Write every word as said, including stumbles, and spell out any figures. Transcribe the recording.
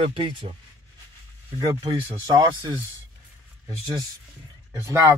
Good pizza. It's a good pizza. Sauce is, it's just, it's not.